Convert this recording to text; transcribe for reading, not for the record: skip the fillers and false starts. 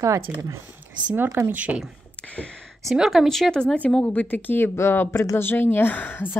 Семерка мечей. Семерка мечей, это, знаете, могут быть такие предложения.